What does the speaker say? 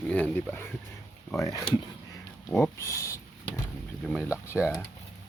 Ayan, di ba? O, ayan. Whoops. Ayan, medyo may lock siya.